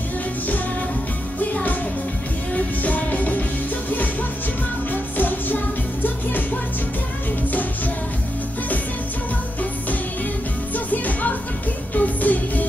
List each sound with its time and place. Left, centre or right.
1.4 s music: left
10.7 s music: left